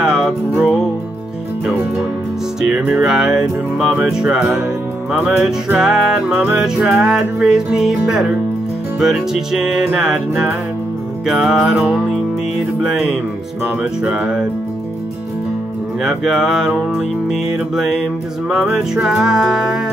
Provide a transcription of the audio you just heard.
Parole. No one could steer me right, but Mama tried. Mama tried, Mama tried to raise me better, but her teaching I denied. I've got only me to blame, 'cause Mama tried. And I've got only me to blame, 'cause Mama tried.